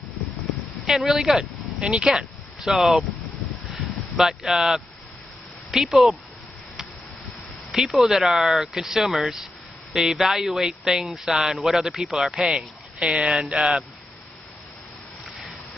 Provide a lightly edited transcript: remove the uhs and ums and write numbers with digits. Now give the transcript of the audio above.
And really good, and you can. So, but people that are consumers, they evaluate things on what other people are paying, and